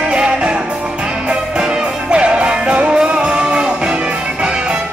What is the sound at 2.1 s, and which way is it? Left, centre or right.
Music, right.